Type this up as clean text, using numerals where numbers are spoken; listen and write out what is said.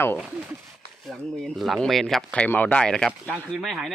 หลังเมน หลังเมนครับ ใครเมาได้นะครับ กลางคืนไม่หาย